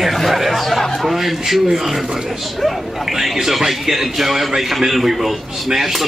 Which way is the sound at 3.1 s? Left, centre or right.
Centre.